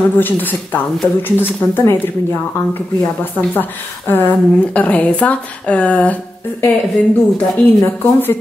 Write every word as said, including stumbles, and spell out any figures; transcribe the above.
duecentosettanta, duecentosettanta metri, quindi ha anche qui abbastanza ehm, resa. Eh, è venduta in confezione.